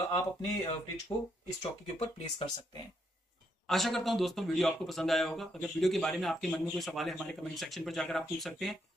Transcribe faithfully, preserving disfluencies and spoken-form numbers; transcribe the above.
आप अपने फ्रिज को इस चौकी के ऊपर प्लेस कर सकते हैं। आशा करता हूं दोस्तों वीडियो आपको पसंद आया होगा। अगर वीडियो के बारे में आपके मन में कोई सवाल है हमारे कमेंट सेक्शन पर जाकर आप पूछ सकते हैं।